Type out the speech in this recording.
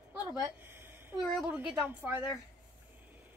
A little bit. We were able to get down farther.